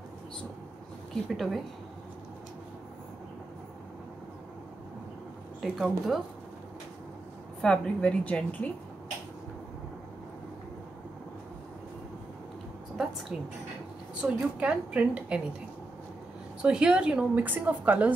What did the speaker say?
So keep it away. Take out the fabric very gently. So that's screen printing. So you can print anything. So here, mixing of colors.